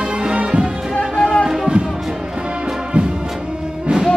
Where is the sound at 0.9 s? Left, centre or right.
Left.